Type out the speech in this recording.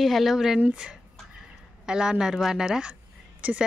Hello friends, ఎలా ఉన్నారు? బాగున్నారా? చూసారు.